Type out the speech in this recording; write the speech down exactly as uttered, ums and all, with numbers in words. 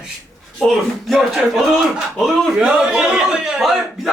Olur. Yok yok. Olur olur. Olur olur. Olur Ya, ya, olur. ya, ya. Hayır bir dakika.